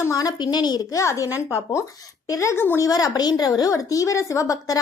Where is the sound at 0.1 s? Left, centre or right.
Left.